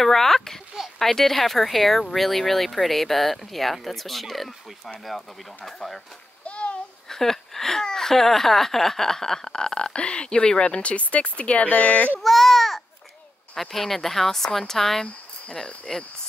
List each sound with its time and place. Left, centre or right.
0.0 s speech: centre
6.4 s a sound: left
7.1 s speech: centre; by 12.2 s left
12.2 s baby cry: centre
13.6 s speech: centre